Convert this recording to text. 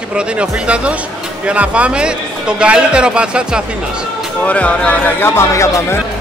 Προτείνει ο Φίλτατος για να φάμε τον καλύτερο πατσά της Αθήνας. Ωραία, ωραία, ωραία. Για πάμε, για πάμε.